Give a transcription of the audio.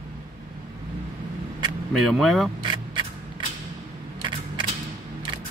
Medio muevo.